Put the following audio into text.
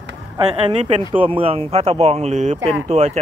อันนี้เป็นตัวเมืองพระตะบองหรือเป็นตัว